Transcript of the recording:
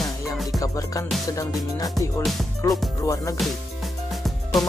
Yang dikabarkan sedang diminati oleh klub luar negeri.